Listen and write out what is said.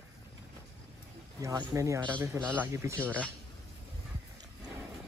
ये हाथ में नहीं आ रहा अभी फ़िलहाल, आगे पीछे हो रहा है।